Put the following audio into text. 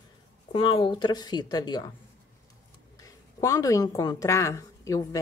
Com a outra fita ali, ó. Quando eu encontrar, eu venho.